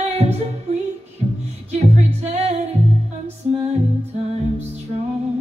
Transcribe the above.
Times a week, keep pretending I'm smart, I'm strong.